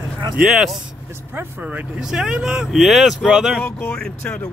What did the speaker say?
Yes. It's perfect right there. You see how you look? Yes, brother. Go and tell the